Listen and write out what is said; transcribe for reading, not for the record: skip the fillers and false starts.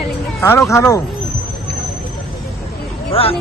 खा लो खा लो।